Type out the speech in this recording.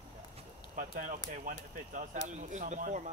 Yeah. But then, okay, when if it does happen with someone.